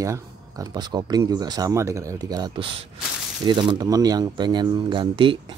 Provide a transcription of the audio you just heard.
Ya, kanvas kopling juga sama dengan L300. Jadi teman-teman yang pengen ganti